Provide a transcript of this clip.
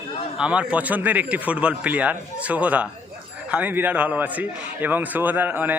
আমার পছন্দের একটি ফুটবল প্লেয়ার শুভদা, আমি বিরাট ভালোবাসি এবং শুভদার মানে।